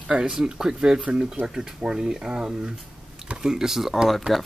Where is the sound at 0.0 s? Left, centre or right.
Centre.